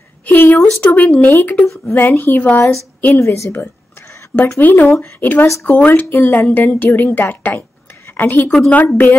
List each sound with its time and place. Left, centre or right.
0.3 s speech: left
3.2 s a woman's voice: left
4.6 s speech: left
8.5 s speech: left